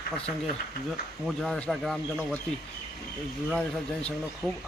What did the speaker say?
પ્રસંગે હું જૂના નેસડા ગ્રામજનો વતી જૂના નેસડા જૈન સંઘનો ખૂબ.